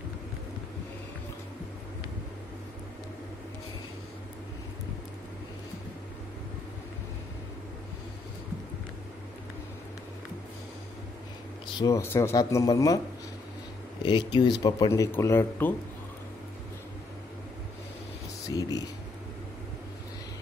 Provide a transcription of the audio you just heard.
So 7 नम्बरमा AQ is perpendicular to CD.